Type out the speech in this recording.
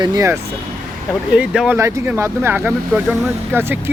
নিয়ে আসছেন। এখন এই দেওয়াল লাইটিংয়ের মাধ্যমে আগামী প্রজন্মের কাছে কি